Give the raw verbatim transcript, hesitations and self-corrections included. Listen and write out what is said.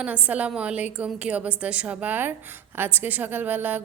আসসালামু আলাইকুম, কি অবস্থা সবার? আজকে সকালবেলা।